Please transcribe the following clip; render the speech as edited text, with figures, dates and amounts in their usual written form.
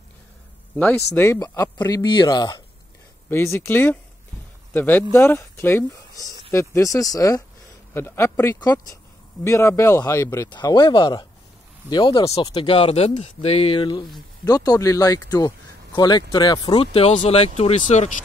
Nice name, Apribira. Basically, the vendor claims that this is an apricot Mirabelle hybrid. However, the owners of the garden, they not only like to collect rare fruit, they also like to research.